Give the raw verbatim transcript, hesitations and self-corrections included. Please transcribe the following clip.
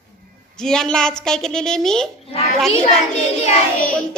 जियानला आज काय केलेली आहे मी? राखी बांधलेली आहे. कोणत्या?